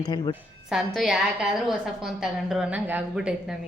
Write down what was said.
ಅಂತ ಹೇಳ್ಬಿಟ್ಟು. ಸಂತು ಯಾಕಾದ್ರೂ ಹೊಸ ಫೋನ್ ತಗೊಂಡ್ರು ಅನ್ನಂಗೆ ಆಗ್ಬಿಟ್ಟೈತೆ ನಮಗೆ.